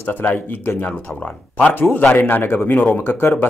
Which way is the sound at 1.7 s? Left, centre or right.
Left.